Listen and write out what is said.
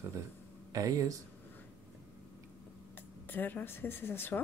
So the A is? Terrace is a schwa.